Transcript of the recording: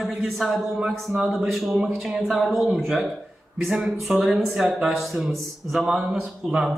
Bilgi sahibi olmak sınavda başarılı olmak için yeterli olmayacak. Bizim sorulara nasıl yaklaştığımız, zamanı nasıl kullandığımız